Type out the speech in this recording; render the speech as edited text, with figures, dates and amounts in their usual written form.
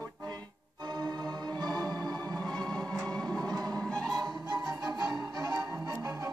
Пути.